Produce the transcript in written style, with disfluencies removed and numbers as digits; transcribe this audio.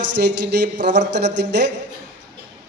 സ്റ്റേറ്റിന്റെയും പ്രവർത്തനത്തിന്റെ.